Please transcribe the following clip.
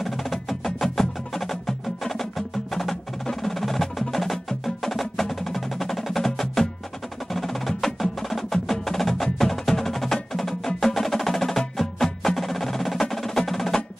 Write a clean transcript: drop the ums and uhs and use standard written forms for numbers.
(no speech)